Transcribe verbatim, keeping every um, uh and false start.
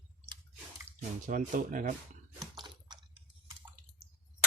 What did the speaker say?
หนึ่งช้อนโต๊ะนะครับ